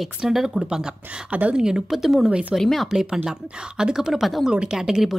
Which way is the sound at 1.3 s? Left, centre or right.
Right.